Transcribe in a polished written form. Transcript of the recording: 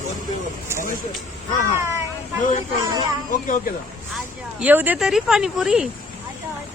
Okay okay. येऊ दे तरी पाणीपुरी.